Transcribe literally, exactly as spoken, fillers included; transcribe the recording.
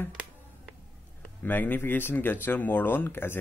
Magnification capture mode on कैसे।